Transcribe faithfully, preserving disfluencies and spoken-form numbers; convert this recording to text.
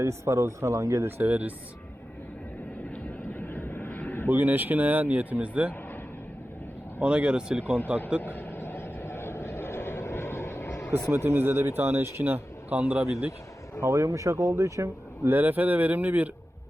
İsparoz falan gelirse veririz. Bugün eşkineye niyetimizdi. Ona göre silikon taktık. Kısmetimizde de bir tane eşkine kandırabildik. Hava yumuşak olduğu için L R F de verimli bir